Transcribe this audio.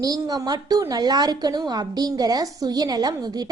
நீங்க மட்டும் நல்லா இருக்கணும் அப்படிங்கிற சுயநலம் உங்ககிட்ட.